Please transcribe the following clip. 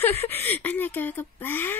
Anh này kìa các bạn.